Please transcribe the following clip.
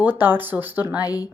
Thoughts వస్తున్నాయి.